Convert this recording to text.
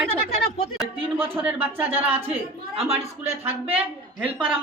3 বছরের বাচ্চা যারা আছে আমার স্কুলে থাকবে, হেল্পার।